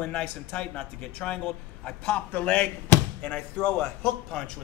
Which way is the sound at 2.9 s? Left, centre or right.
Left.